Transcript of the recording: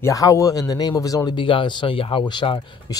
Yahweh, in the name of his only begotten son, Yahweh Shai.